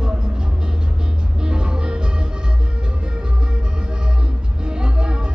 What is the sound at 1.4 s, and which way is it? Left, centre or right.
Music, right.